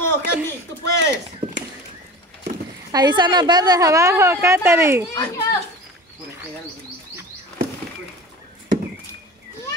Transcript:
Vamos, Katy, tú puedes. Ahí están las verdes abajo, Katherine.